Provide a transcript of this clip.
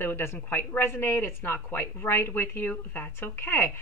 So it doesn't quite resonate, it's not quite right with you, that's okay.